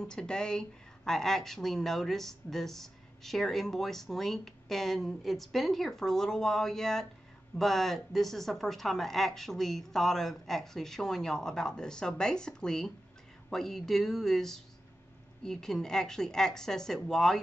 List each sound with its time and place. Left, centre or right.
0.0 s a woman's voice: centre